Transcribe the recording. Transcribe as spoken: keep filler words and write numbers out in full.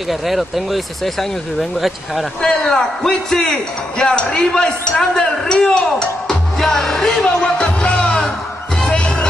Guerrero, tengo dieciséis años y vengo de Chijara. De la Cuichi, y arriba Ixtlán del Río, y arriba Ahuacatlán.